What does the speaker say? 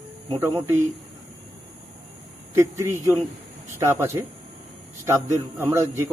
মোটামুটি 33 জন স্টাফ আছে। স্টাফদের আমরা যে